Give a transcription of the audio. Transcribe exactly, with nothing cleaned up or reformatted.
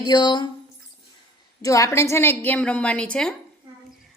ગયો. જો, આપણે છે ને એક ગેમ રમવાની છે.